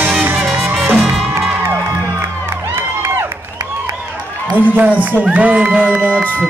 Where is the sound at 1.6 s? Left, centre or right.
Right.